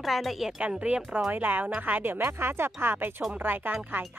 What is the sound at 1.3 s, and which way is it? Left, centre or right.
Speech, right.